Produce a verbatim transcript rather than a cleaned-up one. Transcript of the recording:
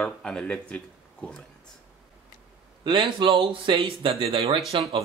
An electric current. Lenz's law says that the direction of